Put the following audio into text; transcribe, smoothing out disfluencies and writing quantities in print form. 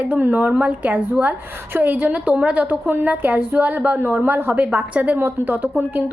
একদম normal casual. So এই জন্য তোমরা যতক্ষণ না ক্যাজুয়াল বা নর্মাল হবে বাচ্চাদের মতন, ততক্ষণ কিন্তু।